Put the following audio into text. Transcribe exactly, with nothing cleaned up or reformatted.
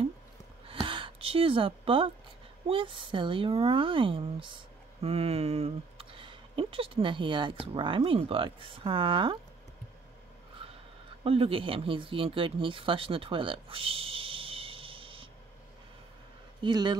Choose a book with silly rhymes. Hmm. Interesting that he likes rhyming books, huh? Well, look at him. He's being good and he's flushing the toilet. Whoosh. He's a little.